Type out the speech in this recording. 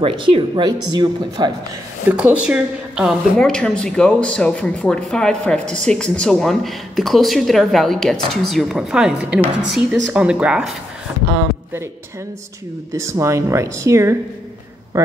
Right here, right? 0.5. The closer, the more terms we go, so from 4 to 5, 5 to 6, and so on, the closer that our value gets to 0.5. And we can see this on the graph, that it tends to this line right here,